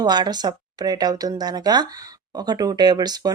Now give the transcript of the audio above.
Water separate అవుతుంది అనగా ఒక 2 టేబుల్ స్పూన్.